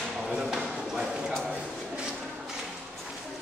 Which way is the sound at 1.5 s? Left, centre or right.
Centre.